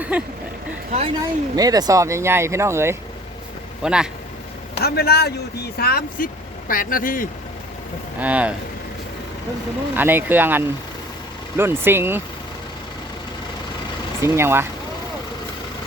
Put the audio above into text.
ພາຍໃນ มีแต่สอบใหญ่ๆ พี่น้องเอ๋ย ພຸ້ນນະ. ทำเวลาอยู่ที่ 38 นาที อันนี้เครื่องอันรุ่นสิง สิงหยังวะ?